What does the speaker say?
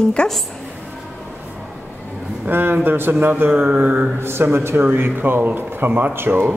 Incas. And there's another cemetery called Camacho.